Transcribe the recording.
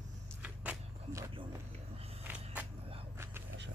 Kom bare låne.